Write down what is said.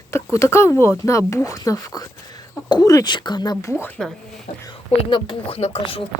Так, така от набухна курочка набухна. Ой, набухна, кажу.